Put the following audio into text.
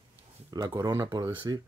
La corona, por decir.